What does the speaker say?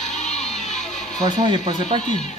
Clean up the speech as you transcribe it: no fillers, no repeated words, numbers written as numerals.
Franchement, je ne pensais pas qu'il